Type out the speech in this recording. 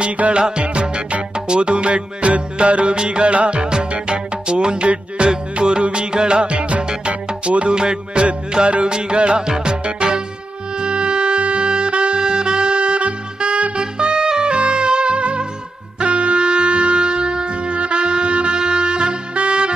குருவிகளா, புதுமெட்டு தருவிகளா, பூஞ்சிட்டு குருவிகளா, புதுமெட்டு தருவிகளா.